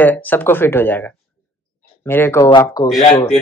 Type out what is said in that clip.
सबको फिट हो जाएगा, मेरे को, आपको, उसको।